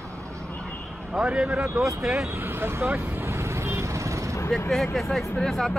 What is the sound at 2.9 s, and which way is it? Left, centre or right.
Vehicle, right.